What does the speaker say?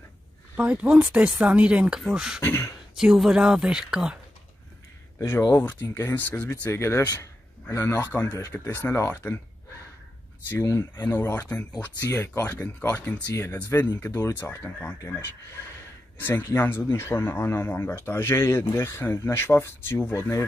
Բայց ոնց տեսան իրենք, որ ձիու վրա վերք կա։ Դե ժողովուրդ ինքը հենց սկզբից եկել էր, հələ նախքան վերքը տեսնել արդեն ձիուն, հեն որ արդեն որ ձի է, կարգեն ձի է լծվել, ինքը դորից արդեն բան կեներ։ Ասենք իրանց զուտ ինչ որ անավան կար։ Դաժե այնտեղ նշվավ ձիու ոտների։